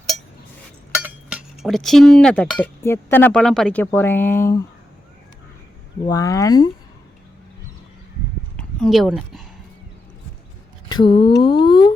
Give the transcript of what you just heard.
ஒரு சின்ன தட்டு. எத்தனை பழம் பறிக்க போகிறேன்? 1, இங்கே 1, 2.